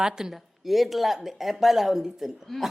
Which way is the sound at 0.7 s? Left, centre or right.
Centre.